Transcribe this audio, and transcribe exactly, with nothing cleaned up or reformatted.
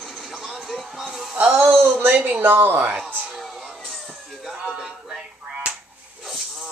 Come on, big money. Oh, maybe not. Player one, you got the bank rock.